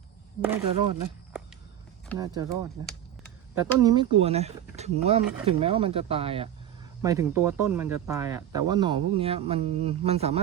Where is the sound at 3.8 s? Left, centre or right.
Centre.